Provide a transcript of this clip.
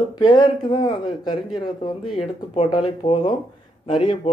பேருக்கு தான் அது கருஞ்சீரகத்தை வந்து எடுத்து போட்டாலே போதும். நிறைய.